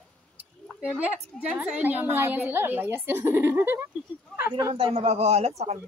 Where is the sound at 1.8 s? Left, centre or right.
Right.